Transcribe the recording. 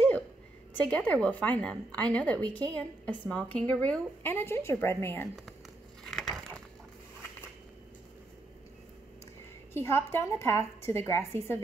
Together we'll find them. I know that we can. A small kangaroo and a gingerbread man. He hopped down the path to the grassy savannah.